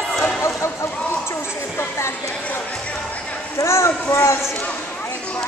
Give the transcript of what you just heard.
Oh, get yourself up out of that floor. Sit down, Crush.